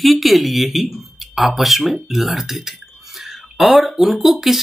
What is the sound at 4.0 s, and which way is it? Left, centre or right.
Speech, centre.